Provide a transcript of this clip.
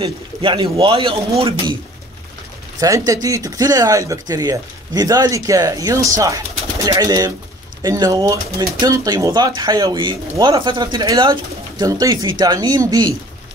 يعني هواية أمور بي، فانت تيجي تقتلها هاي البكتيريا. لذلك ينصح العلم انه من تنطي مضاد حيوي ورا فترة العلاج تنطي فيتامين بي.